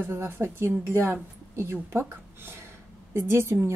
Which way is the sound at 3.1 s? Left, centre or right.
Right.